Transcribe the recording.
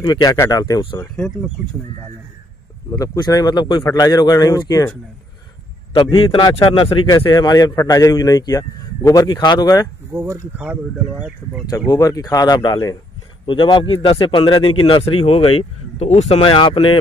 में क्या क्या डालते हैं उस समय? खेत में कुछ नहीं डाले हैं। मतलब कुछ नहीं, मतलब कोई फर्टिलाइजर वगैरह नहीं यूज किए हैं? तब भी इतना अच्छा नर्सरी कैसे है? हमारे यहाँ फर्टिलाइजर यूज नहीं किया। गोबर की खाद वगैरह? गोबर की खाद भी डलवाए थे बहुत। अच्छा, गोबर की खाद आप डाले हैं। तो जब आपकी 10 से 15 दिन की नर्सरी हो गई तो उस समय आपने